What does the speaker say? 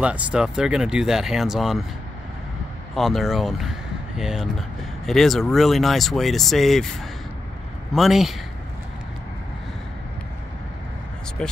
That stuff, they're going to do that hands-on on their own. And it is a really nice way to save money, especially.